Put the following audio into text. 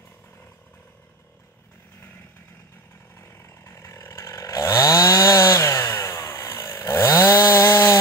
(no speech)